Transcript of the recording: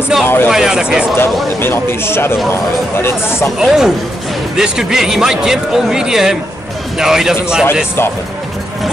Mario Not quite out of here. Double. It may not be Shadow Mario, but it's something. Oh, this could be it. He might gimp or media him. No, he doesn't land it. Try to stop him.